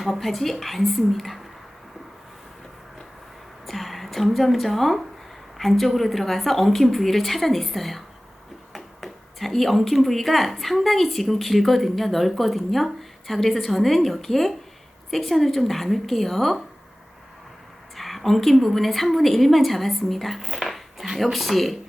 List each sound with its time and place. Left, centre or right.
0.0 s speech: centre
3.7 s a woman's voice: centre
17.9 s a sound: centre
18.6 s a woman's voice: centre